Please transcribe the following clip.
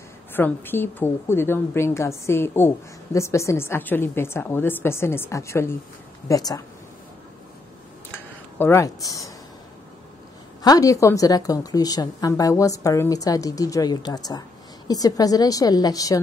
from people who they don't bring out, say, oh, this person is actually better or this person is actually better. All right. How do you come to that conclusion, and by what parameter did you draw your data? It's a presidential election.